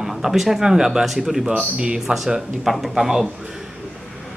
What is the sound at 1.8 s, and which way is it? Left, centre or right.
Speech, right.